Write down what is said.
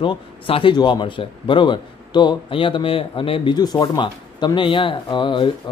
સાથે જોવા મળશે, બરાબર? તો અહીંયા તમે અને બીજું શોર્ટમાં તમને અહીંયા.